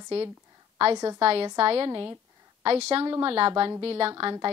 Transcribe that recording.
Acid, isothiocyanate, ay siyang lumalaban bilang